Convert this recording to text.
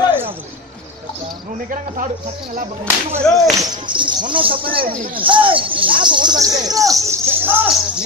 నువ్వు నికరంగా తాడు చక్కగా మొన్న తప్ప. లేపకూడదు అంటే.